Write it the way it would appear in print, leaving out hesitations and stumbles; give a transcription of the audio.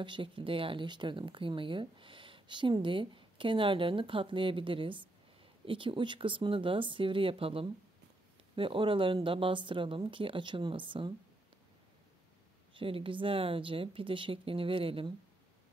Şekilde yerleştirdim kıymayı. Şimdi kenarlarını katlayabiliriz. İki uç kısmını da sivri yapalım ve oralarını da bastıralım ki açılmasın. Şöyle güzelce pide şeklini verelim.